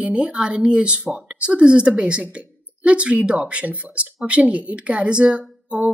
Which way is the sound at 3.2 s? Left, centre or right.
Right.